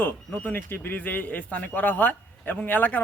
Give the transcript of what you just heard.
নতুন একটি ব্রিজ এই স্থানে করা হয় এবং এলাকার।